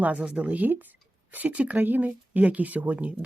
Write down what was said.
Заздалегідь всі ті країни, які сьогодні.